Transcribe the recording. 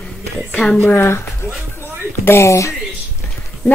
The camera there.